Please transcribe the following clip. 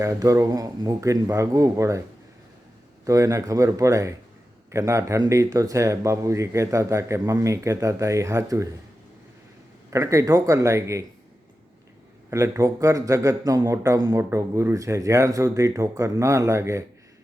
અધોરો મૂકીને ભાગવું પડે તો એને ખબર પડે કે ના, ઠંડી તો છે, બાપુજી કહેતા હતા કે મમ્મી કહેતા હતા એ સાચું છે. કારણ કે ઠોકર લાગી ગઈ. એટલે ઠોકર જગતનો મોટામાં મોટો ગુરુ છે. જ્યાં સુધી ઠોકર ન લાગે.